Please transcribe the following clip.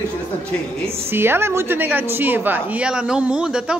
She doesn't change. Se ela é muito negativa e ela não muda, talvez.